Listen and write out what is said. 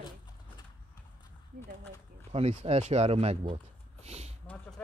Mindenhol. Hanis, első három megvolt.